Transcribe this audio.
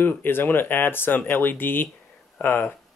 Is I'm going to add some LED.